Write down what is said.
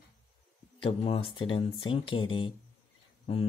Tô mostrando sem querer.